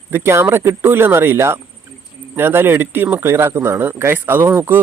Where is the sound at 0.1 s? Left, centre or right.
Right.